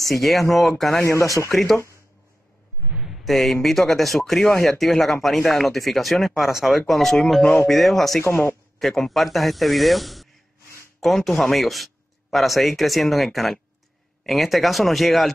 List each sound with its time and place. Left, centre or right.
0.0 s speech: centre
1.0 s speech: left
1.5 s speech: centre
2.9 s a sound: centre
3.3 s a man's voice: centre
8.2 s speech: left
8.7 s speech: centre